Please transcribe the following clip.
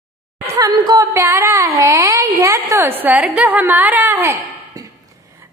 हमको प्यारा है, यह तो स्वर्ग हमारा है।